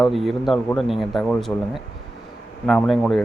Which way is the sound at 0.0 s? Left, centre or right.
Centre.